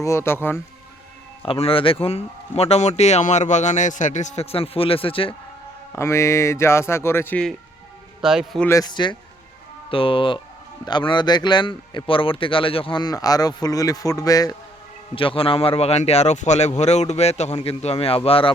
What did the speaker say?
তখন আপনারা দেখুন, মোটামুটি আমার বাগানে স্যাটিসফ্যাকশান ফুল এসেছে। আমি যা আশা করেছি তাই ফুল এসছে। তো আপনারা দেখলেন, পরবর্তীকালে যখন আরও ফুলগুলি ফুটবে, যখন আমার বাগানটি আরও ফলে ভরে উঠবে, তখন কিন্তু আমি আবার।